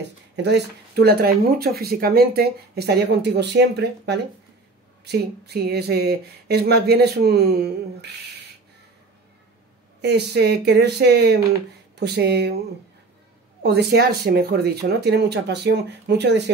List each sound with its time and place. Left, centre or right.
0.0 s speech: right
10.0 s speech: right
13.6 s speech: right